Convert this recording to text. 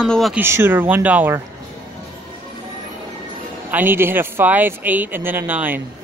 On the lucky shooter, $1. I need to hit a 5, 8, and then a 9.